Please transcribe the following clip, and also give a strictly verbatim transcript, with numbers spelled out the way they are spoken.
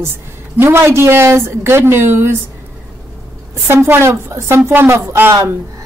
New ideas, good news, some form of, some form of, um,